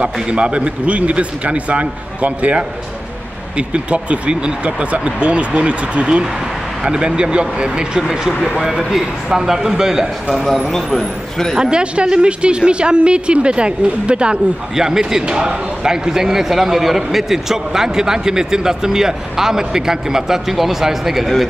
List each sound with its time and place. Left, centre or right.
0.0 s a man's voice: right
10.7 s speech: centre
11.5 s a man's voice: centre